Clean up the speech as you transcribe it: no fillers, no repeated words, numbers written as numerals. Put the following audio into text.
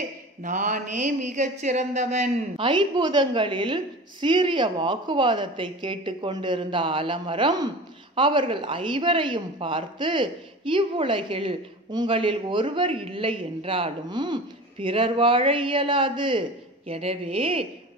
நானே மிகச் சிறந்தவன். ஐம்பூதங்களில் சீரிய வாக்குவாதத்தை கேட்டுக்கொண்டிருந்த ஆலமரம் அவர்கள் ஐவரையும் பார்த்து, இவ்வுலகில் உங்களில் ஒருவர் இல்லை என்றாலும் பிறர் வாழ இயலாது. எனவே